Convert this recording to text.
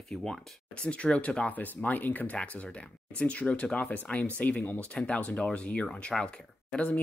If you want. But since Trudeau took office, my income taxes are down. And since Trudeau took office, I am saving almost $10,000 a year on childcare. That doesn't mean